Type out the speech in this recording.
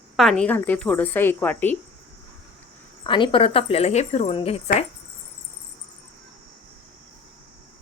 पाणी घालते थोडंसं, एक वाटी, आणि परत आपल्याला हे फिरवून घ्यायचं आहे.